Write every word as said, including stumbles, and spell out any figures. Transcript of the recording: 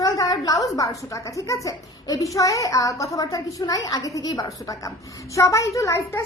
Dier blouse বারোশো টাকা, ঠিক আছে? এ বিষয়ে আহ, কথাবার্তার কিছু নাই, আগে থেকেই বারোশো টাকা। সবাই একটু লাইভটা।